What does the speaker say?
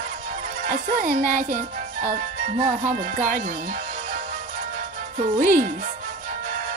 I sure imagine a more humble guardian. Please.